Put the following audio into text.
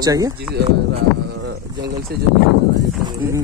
चाहिए? जंगल से जो राजस्थान।